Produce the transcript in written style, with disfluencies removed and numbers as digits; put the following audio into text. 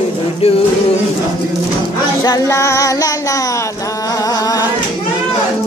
Do. Sha la la la la.